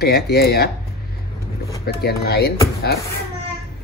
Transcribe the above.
Ya dia ya. Untuk bagian lain bentar.